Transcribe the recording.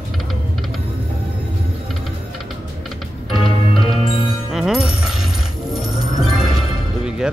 Mm-hmm. Do we get